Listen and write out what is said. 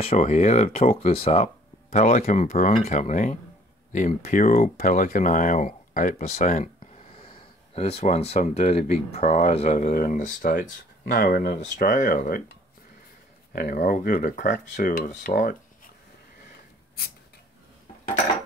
Special here, they've talked this up. Pelican Brewing Company, the Imperial Pelican Ale, 8%. This one's some dirty big prize over there in the States. No, in Australia, I think. Anyway, I'll give it a crack, see what it's like.